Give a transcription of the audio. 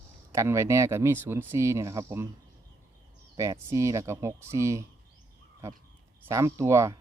กันไว้แน่ก็มี04นี่แหละครับผม84แล้วก็64ครับสามตัว